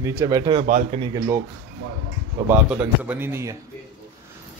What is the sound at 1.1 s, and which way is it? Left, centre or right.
Speech, centre.